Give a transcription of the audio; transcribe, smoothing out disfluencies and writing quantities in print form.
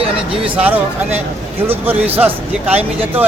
અને જીવી સારો અને ખેડૂત પર વિશ્વાસ જે કાયમી જતો હોય.